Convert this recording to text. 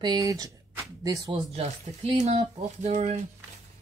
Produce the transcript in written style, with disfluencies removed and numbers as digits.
Page. This was just a cleanup of the